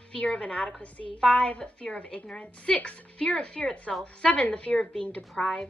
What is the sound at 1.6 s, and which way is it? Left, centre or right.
A woman's voice, left.